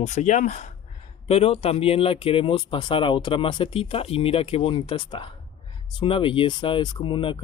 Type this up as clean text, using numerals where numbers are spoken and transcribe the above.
Se llama. Pero también la queremos pasar a otra macetita y mira qué bonita está. Es una belleza, es como una